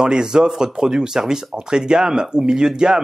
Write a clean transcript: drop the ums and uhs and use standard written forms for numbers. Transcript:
Dans les offres de produits ou services entrée de gamme ou milieu de gamme.